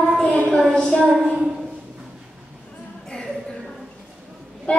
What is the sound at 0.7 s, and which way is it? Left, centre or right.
Speech, centre.